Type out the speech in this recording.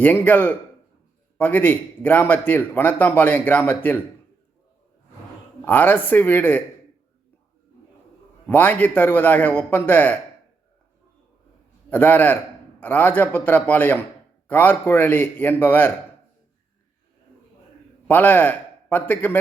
எங்கள் பகுதி கிராமத்தில், வனத்தாம்பாளையம் கிராமத்தில் அரசு வீடு வாங்கி தருவதாக ஒப்பந்ததாரர் ராஜபுத்திரபாளையம் கார்குழலி என்பவர் பல 10க்கு.